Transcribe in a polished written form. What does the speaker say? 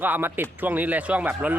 ก็เอามาติดช่วงนี้เลยช่วงแบบร้อน